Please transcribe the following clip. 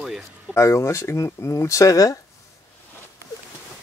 Nou jongens, ik moet zeggen.